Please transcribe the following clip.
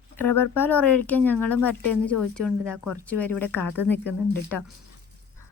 Rubber പാൽ ഉറയൊഴിക്കാൻ ഞങ്ങളും വരട്ടെ എന്ന് ചോദിച്ചുകൊണ്ട് ഇതാ കുറച്ച് പേര് ഇവിടെ കാത്തു നിൽക്കുന്നുണ്ട് കേട്ടോ.